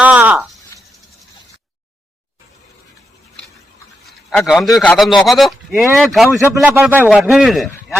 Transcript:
આ ઘઉં તમે ખાતર નોખો તો? એ ઘઉં છે પેલા પર ભાઈ વાંધો છે.